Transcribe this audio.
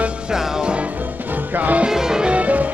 Town. 'Cause the wind.